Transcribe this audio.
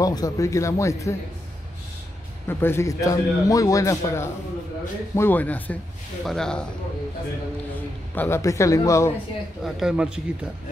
Vamos a pedir que la muestre. Me parece que están muy buenas para la pesca del lenguado acá en Mar Chiquita.